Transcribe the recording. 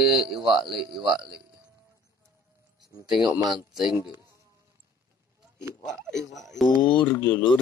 Iwak le, iwak le. Tengok mancing dulu. Iwak, iwak. Lur, lur.